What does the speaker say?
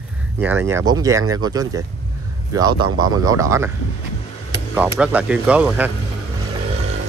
Nhà này nhà 4 gian nha cô chú anh chị. Gỗ toàn bộ mà gỗ đỏ nè. Cột rất là kiên cố rồi ha.